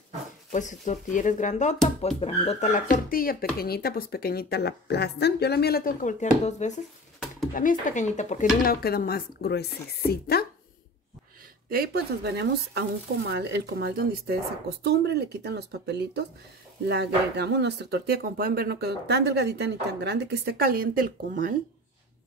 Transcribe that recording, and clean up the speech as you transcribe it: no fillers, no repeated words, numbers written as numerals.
Pues si su tortilla es grandota, pues grandota la tortilla, pequeñita, pues pequeñita la aplastan. Yo la mía la tengo que voltear dos veces. La mía es pequeñita porque de un lado queda más gruesecita. De ahí pues nos venimos a un comal, el comal donde ustedes acostumbren, le quitan los papelitos, le agregamos nuestra tortilla. Como pueden ver, no quedó tan delgadita ni tan grande, que esté caliente el comal.